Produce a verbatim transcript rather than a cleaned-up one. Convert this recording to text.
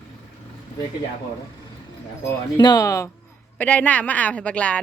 เป็นกระยาพอแล้วยาพออันนี้ เนาะไปได้หน้ามาอาบให้บักหลา